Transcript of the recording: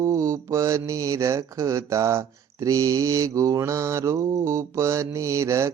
રૂપ નિરખતા, ત્રિગુણ રૂપ.